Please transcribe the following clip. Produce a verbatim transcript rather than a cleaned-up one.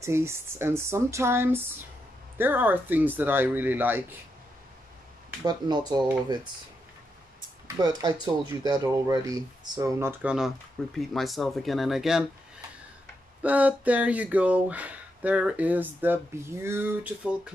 Tastes, and sometimes there are things that I really like, but not all of it. But I told you that already, so not gonna repeat myself again and again. But there you go. There is the beautiful